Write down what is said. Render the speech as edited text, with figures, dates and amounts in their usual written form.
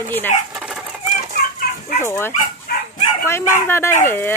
Nhìn này. Úi dồi ôi. Quay mông ra đây để.